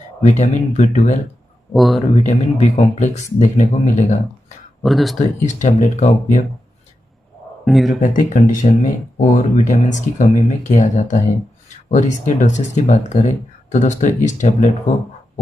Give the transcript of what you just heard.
Vitamin B12 और vitamin B complex देखने को मिलेगा। और दोस्तों इस टैबलेट का उपयोग न्यूरोपैथिक कंडीशन में और विटामिन की कमी में किया जाता है। और इसके डोसेस की बात करें तो दोस्तों इस टैबलेट को